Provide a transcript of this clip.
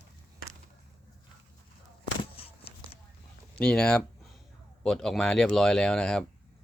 นี่นะครับ ปลดออกมาเรียบร้อยแล้วนะครับ